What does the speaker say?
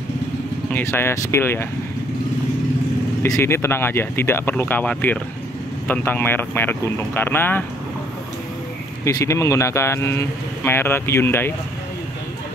Ini saya spill ya. Di sini tenang aja, tidak perlu khawatir tentang merek-merek gunung karena di sini menggunakan merek Hyundai.